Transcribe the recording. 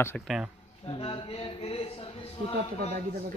सकते हैं। टूटा फूटा दागी।